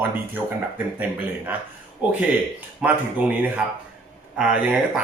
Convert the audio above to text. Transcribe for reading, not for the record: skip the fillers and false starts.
Detail กันแบบเต็มๆไปเลยนะ โอเค มาถึงตรงนี้นะครับ ยังไงก็ตาม